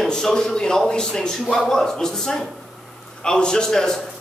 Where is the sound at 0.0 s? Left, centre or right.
Centre.